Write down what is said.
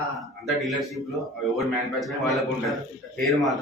అంతా డీలర్షిప్ లో ఎవరు మ్యానుఫ్యాక్చరింగ్ వాళ్ళకు ఉంటుంది, పేరు మాత్రం.